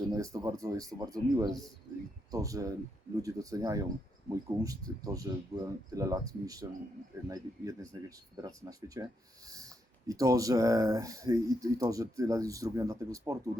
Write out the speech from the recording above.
No jest to bardzo miłe to, że ludzie doceniają mój kunszt, to, że byłem tyle lat mistrzem jednej z największych federacji na świecie i to, że tyle już zrobiłem dla tego sportu.